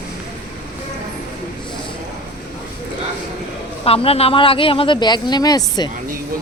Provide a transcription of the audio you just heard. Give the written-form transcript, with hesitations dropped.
আমরা নামার আগেই আমাদের ব্যাগ নেমে এসছে।